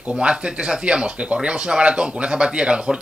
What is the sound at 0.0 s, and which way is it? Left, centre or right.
Speech, centre.